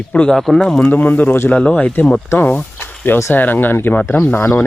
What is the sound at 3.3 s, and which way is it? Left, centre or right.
Speech, left.